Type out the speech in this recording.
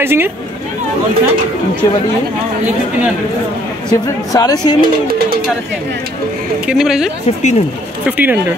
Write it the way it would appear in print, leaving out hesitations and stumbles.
Pricing है? कौन सा? नीचे वाली है। ये 1500। सिर्फ सारे सेम ही है? सारे सेम। कितनी प्राइस है? 1500। 1500।